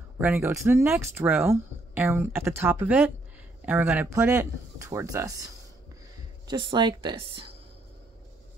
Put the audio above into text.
We're going to go to the next row and at the top of it, and we're going to put it towards us, just like this.